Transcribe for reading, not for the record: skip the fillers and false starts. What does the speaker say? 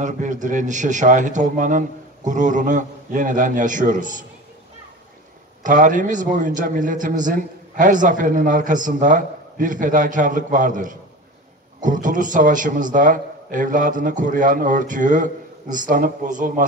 Bir direnişe şahit olmanın gururunu yeniden yaşıyoruz. Tarihimiz boyunca milletimizin her zaferinin arkasında bir fedakarlık vardır. Kurtuluş Savaşımızda evladını koruyan örtüyü ıslanıp bozulmasın.